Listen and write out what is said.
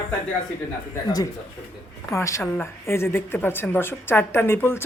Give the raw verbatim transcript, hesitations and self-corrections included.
চার জায়গা সিটে না আছে, দেখা জি। দর্শকদের। মাশাল্লাহ, এই যে দেখতে পাচ্ছেন দর্শক, চারটা নিপল।